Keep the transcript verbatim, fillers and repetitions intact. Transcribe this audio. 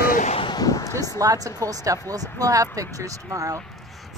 Just lots of cool stuff. We'll, we'll have pictures tomorrow.